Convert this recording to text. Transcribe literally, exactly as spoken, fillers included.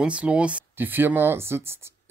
Die Firma sitzt